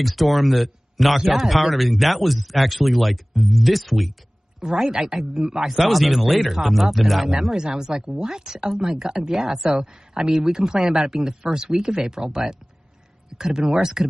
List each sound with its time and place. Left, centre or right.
0.0 s a man's voice: centre
4.6 s speech: centre
5.7 s a man's voice: centre